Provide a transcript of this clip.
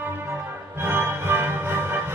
(no speech)